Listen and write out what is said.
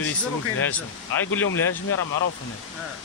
يسولك الهاشمي، غايقول لهم الهاشمي راه معروف هنا.